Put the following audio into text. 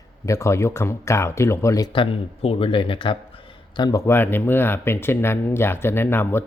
เดี๋ยวขอยกคำกล่าวที่หลวงพ่อเล็กท่านพูดไว้เลยนะครับ ท่านบอกว่าในเมื่อเป็นเช่นนั้นอยากจะแนะนำวัต